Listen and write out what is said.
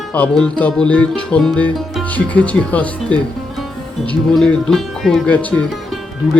আবোল তাবোলের ছন্দে শিখেছি হাসতে, জীবনের দুঃখ গেছে দূরে।